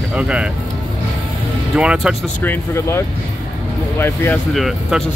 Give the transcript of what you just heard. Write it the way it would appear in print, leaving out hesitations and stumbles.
Okay. Do you want to touch the screen for good luck? Wifey has to do it. Touch the